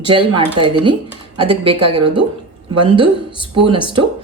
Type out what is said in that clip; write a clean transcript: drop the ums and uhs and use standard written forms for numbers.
Gel ಮಾಡ್ತಾ ಇದ್ದೀನಿ. ಅದಕ್ಕೆ ಬೇಕಾಗಿರೋದು 1 ಸ್ಪೂನಷ್ಟು.